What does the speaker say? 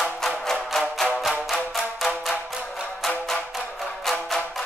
(no speech)